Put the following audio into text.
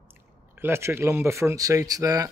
Electric lumbar front seats there.